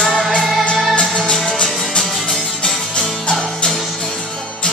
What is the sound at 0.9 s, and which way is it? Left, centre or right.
Music, left.